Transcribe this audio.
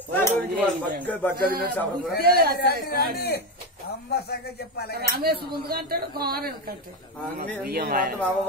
బగ్గ బగ్గ తిన్న చేపల కూర. అమ్మ సంగతి చెప్పాలి. రమేష్ ముందుగా అంటాడు, కుమారు వెనకంటాడు. అన్ని.